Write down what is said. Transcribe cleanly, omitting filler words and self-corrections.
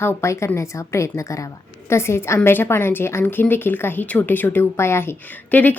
हा उपाय करण्याचा प्रयत्न करावा. तसेच आंब्याच्या पानांचे आणखीन देखील काही छोटे छोटे उपाय आहे, ते देखील.